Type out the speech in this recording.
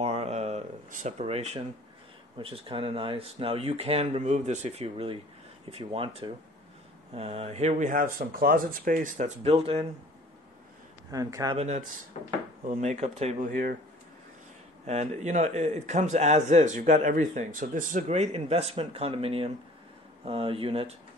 More separation, which is kind of nice. Now you can remove this if you want to. Here we have some closet space that's built in, and cabinets, a little makeup table here. And you know, it comes as is. You've got everything. So this is a great investment condominium unit.